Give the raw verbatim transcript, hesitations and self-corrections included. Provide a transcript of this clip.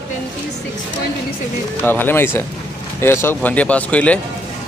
Twenty six point twenty seven. অঁ, ভালে মাৰিছে। এয়া চাওক, ভণ্টিয়ে পাছ কৰিলে।